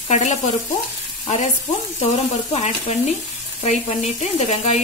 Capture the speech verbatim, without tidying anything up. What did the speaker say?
கடலைப்பருப்பும் அரை ஸ்பூன் துவரம் பருப்பும் ஆட் பண்ணி ஃப்ரை பண்ணிட்டு இந்த வெங்காயம்.